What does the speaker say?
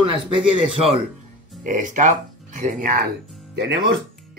Una especie de sol. Está genial. Tenemos.